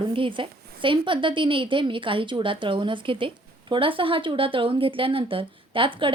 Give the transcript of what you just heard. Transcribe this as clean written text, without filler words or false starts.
घ्यायचा आहे. सेम पद्धतीने इथे मी काही चिवडा तळूनच घेते. थोडासा हा चिवडा तळून घेतल्यानंतर त्याच.